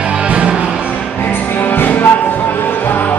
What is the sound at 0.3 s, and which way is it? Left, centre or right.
Music, right.